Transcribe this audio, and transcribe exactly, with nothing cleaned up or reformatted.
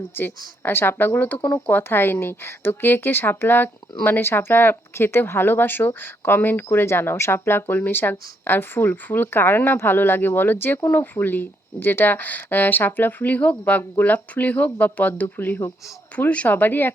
লাগছে। আর শাপলাগুলো তো কোনো কথাই নেই। তো কে কে শাপলা মানে শাপলা খেতে ভালোবাসো কমেন্ট করে জানাও। শাপলা, কলমি শাক আর ফুল, ফুল কার না ভালো লাগে বলো? যে কোনো ফুলই, যেটা শাপলা ফুলই হোক বা গোলাপ ফুলই হোক বা পদ্ম ফুলই হোক, ফুল সবারই।